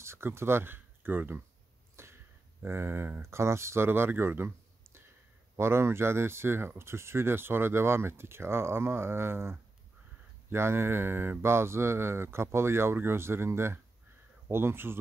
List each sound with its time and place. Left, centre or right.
0.0 s speech: right